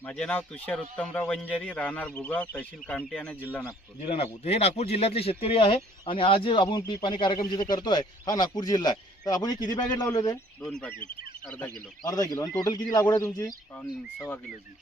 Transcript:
माझे नाव तुषार उत्तमराव वंजारी, राहणार भुगाव, तहसील कामठी आणि जिल्हा नागपूर. जिल्हा नागपूर. हे नागपूर जिल्ह्यातले शेतकरी आहे आणि आज जे आपण पीक पाणी कार्यक्रम जिथे करतोय हा नागपूर जिल्हा आहे. तर आपण हे किती पॅकेट लावले होते? दोन पाकिट, अर्धा किलो. अर्धा किलो. आणि टोटल किती लागवड आहे तुमची? 0.75 किलोची.